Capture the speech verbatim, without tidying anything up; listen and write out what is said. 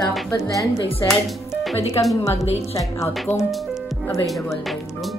But then, they said, pwede kaming mag-late check-out kung available ba yung room.